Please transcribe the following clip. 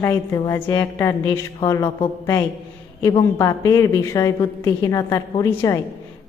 দেওয়া যে একটা নিষ্ফল অপব্যয় এবং বাপের বিষয় বুদ্ধিহীনতার পরিচয়।